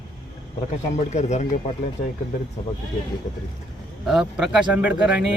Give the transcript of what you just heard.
प्रकाश आंबेडकर, जरांगे पाटलांच्या एकंदरीत सभा किती आहेत एकत्रित? प्रकाश आंबेडकर आणि